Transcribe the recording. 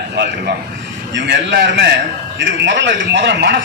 வாழ்த்துக்கள் வாங்க. இவங்க எல்லாருமே இதுக்கு முதல்ல மனசு.